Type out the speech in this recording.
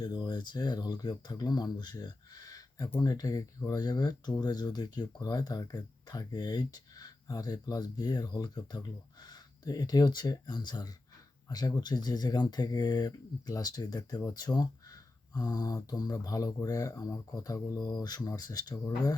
দেওয়া হয়েছে, এর হোল কিউব থাকলো মান বসিয়ে। এখন এটাকে কী করা যাবে? টুরে যদি কিউব করা হয় তাকে থাকে এইট, আর এ প্লাস বি এর হোল কিউব থাকলো। তো এটাই হচ্ছে অ্যান্সার। আশা করছি যে যেখান থেকে ক্লাসটি দেখতে পাচ্ছ, তোমরা ভালো করে আমার কথাগুলো শোনার চেষ্টা করবে।